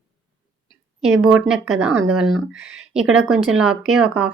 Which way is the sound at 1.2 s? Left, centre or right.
Centre.